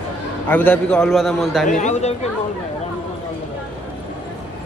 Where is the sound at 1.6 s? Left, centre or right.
Left.